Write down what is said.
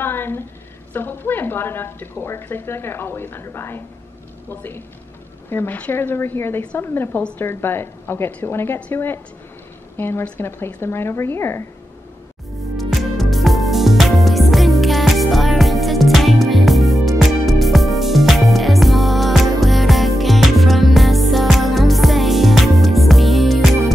Fun. So hopefully I bought enough decor because I feel like I always underbuy. We'll see. Here are my chairs over here. They still haven't been upholstered, but I'll get to it when I get to it. And we're just gonna place them right over here. We spend cash for entertainment. There's more where that came from, that's all I'm saying. It's me and you.